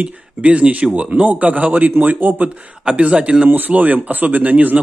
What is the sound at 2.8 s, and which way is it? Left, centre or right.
Speech, right.